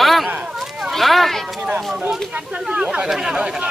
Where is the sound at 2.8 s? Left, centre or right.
Right.